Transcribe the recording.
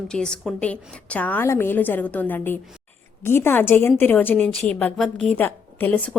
చేసుకుంటే చాలా మేలు జరుగుతుందండి. గీతా జయంతి రోజు నుంచి భగవద్గీత తెలుసుకు.